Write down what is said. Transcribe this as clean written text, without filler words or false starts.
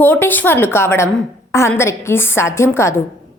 కోటీశ్వర్లు కావడం అందరికీ సాధ్యం కాదు.